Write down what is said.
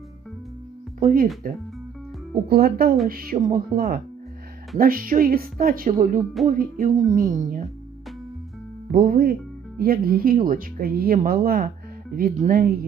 Повірте, укладала, що могла, на що їй стачило любові і уміння. Бо ви, як гілочка її мала, від неї.